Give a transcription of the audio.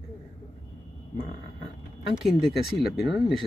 Ma anche in decasillabi non è necessario.